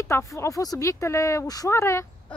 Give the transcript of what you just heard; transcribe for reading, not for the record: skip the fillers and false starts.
Au fost subiectele ușoare?